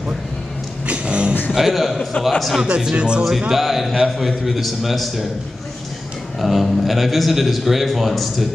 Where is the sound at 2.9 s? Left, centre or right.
Right.